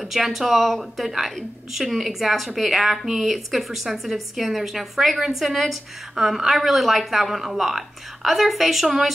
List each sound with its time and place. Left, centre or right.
0.0 s a woman's voice: centre